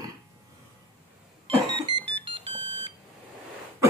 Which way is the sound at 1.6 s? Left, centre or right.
Right.